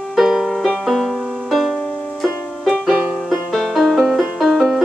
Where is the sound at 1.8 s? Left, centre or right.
Left.